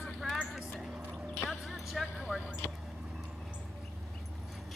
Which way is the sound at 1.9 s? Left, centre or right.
Centre.